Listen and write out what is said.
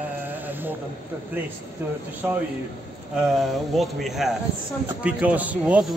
I'm more than pleased to show you what we have, because what